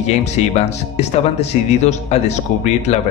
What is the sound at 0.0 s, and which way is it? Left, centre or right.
Speech, centre.